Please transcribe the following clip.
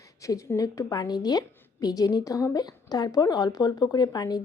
সেজন্য একটু পানি দিয়ে ভিজিয়ে নিতে হবে। তারপর অল্প অল্প করে পানি।